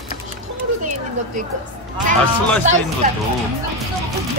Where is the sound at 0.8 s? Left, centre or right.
Right.